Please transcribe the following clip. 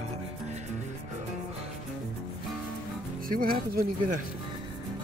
See what happens when you get a